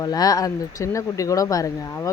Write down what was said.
அந்த சின்ன குட்டி கூட பாருங்கள், அவ.